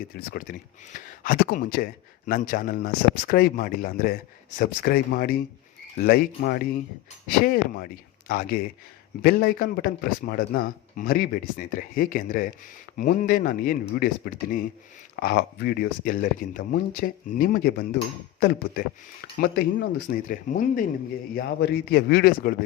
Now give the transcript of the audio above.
ತಿಳಿಸ್ಕೊಡ್ತೀನಿ. ಅದಕ್ಕೂ ಮುಂಚೆ ನನ್ನ ಚಾನಲ್ನ ಸಬ್ಸ್ಕ್ರೈಬ್ ಮಾಡಿಲ್ಲ ಅಂದರೆ ಸಬ್ಸ್ಕ್ರೈಬ್ ಮಾಡಿ, ಲೈಕ್ ಮಾಡಿ, ಶೇರ್ ಮಾಡಿ, ಹಾಗೆ bell icon button press ಮಾಡೋದನ್ನ ಮರಿಬೇಡಿ ಸ್ನೇಹಿತರೆ. ಏಕೆಂದರೆ ಮುಂದೆ ನಾನು ಏನು ವೀಡಿಯೋಸ್ ಬಿಡ್ತೀನಿ, ಆ ವೀಡಿಯೋಸ್ ಎಲ್ಲರಿಗಿಂತ ಮುಂಚೆ ನಿಮಗೆ ಬಂದು ತಲುಪುತ್ತೆ. ಮತ್ತು ಇನ್ನೊಂದು ಸ್ನೇಹಿತರೆ, ಮುಂದೆ ನಿಮಗೆ ಯಾವ ರೀತಿಯ ವೀಡಿಯೋಸ್ಗಳು ಬೇಕು.